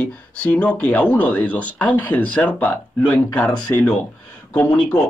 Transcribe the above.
Sino que a uno de ellos, Ángel Zerpa, lo encarceló. Comunicó.